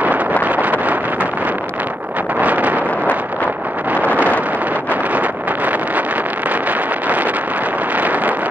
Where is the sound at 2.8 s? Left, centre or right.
Left.